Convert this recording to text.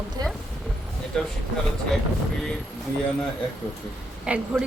মধ্যে। এটাও শিখার হচ্ছে 1 ভরি 2 আনা 1 রতি। 1 ভরি।